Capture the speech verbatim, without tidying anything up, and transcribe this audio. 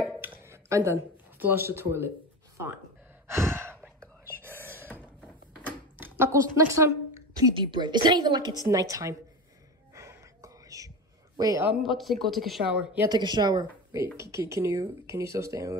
I'm done. Flush the toilet. Fine. Oh my gosh. Knuckles, next time, please be brave. It's not even like it's nighttime. Oh my gosh. Wait, I'm about to take, go take a shower. Yeah, take a shower. Wait, can, can you, can you still stay in?